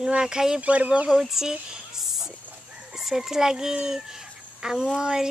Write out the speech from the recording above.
ନୂଆଖାଇ ପର୍ବ ହେଉଛି, ସେଥିଲାଗି ଆମରି।